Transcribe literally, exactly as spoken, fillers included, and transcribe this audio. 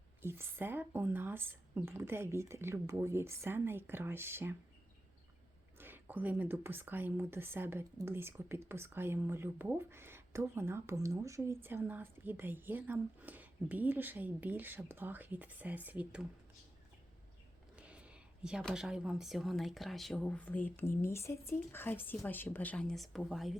І все у нас буде від любові, все найкраще. Коли ми допускаємо до себе, близько підпускаємо любов, то вона помножується в нас і дає нам більше і більше благ від Всесвіту. Я бажаю вам всього найкращого в липні місяці. Хай всі ваші бажання збуваються.